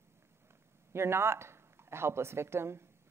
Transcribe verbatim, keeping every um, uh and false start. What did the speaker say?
You're not a helpless victim.